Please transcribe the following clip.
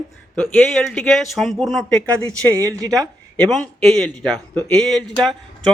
তো এই এলটিকে সম্পূর্ণ টেক্কা দিচ্ছে এই এলটিটা এবং এই এলটিটা। তো এই এলটিটা।